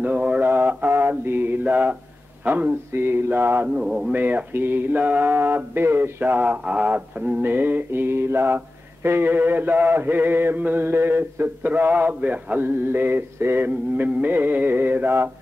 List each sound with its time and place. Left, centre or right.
0.3 s mantra: right
0.8 s mantra: right
2.4 s speech: right
2.9 s mantra: right
3.8 s speech: centre
4.1 s mantra: right
13.7 s mantra: right